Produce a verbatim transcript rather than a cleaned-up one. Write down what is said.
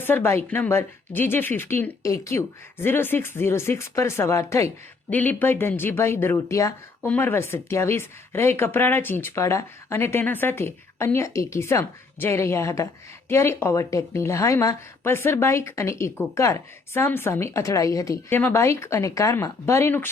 Pulsar bike number G J fifteen A Q zero six zero six પર સવાર થઈ દિલીપભાઈ ધનજીભાઈ દરોટિયા, ઉંમર વર્ષ સત્યાવીસ, રહે કપરાડા ચીંચપાડા અને તેના સાથે અન્ય એક ઇસમ જઈ રહ્યા હતા, ત્યારે ઓવરટેકની લહાયમાં પલ્સર બાઇક અને ઇકો કાર સામસામે અથડાઈ હતી, જેમાં બાઇક અને કારમાં ભારે નુકસાન.